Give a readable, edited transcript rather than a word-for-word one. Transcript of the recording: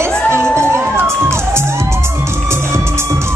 E italiano.